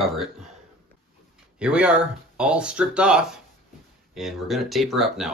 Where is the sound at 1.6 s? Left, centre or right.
Centre.